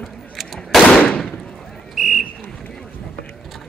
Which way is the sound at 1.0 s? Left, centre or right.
Left.